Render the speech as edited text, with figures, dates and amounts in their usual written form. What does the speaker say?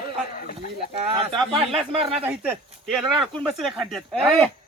खड्डा पाडलाच मारणार इथं, टेलर अडकून बसले खड्ड्यात. ए.